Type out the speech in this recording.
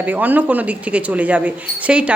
অন্য কোনো দিক থেকে চলে যাবে। সেই।